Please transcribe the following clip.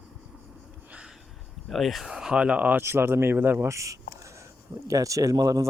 Ay, hala ağaçlarda meyveler var. Gerçi elmaların